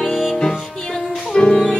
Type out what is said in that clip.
ยังคอย